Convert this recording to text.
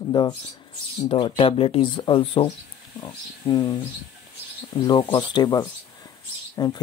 The tablet is also low costable and.